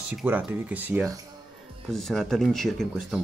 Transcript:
Assicuratevi che sia posizionata all'incirca in questo modo.